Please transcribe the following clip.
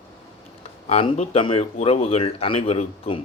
அன்பு தமிழ் உறவுகள் அனைவருக்கும்.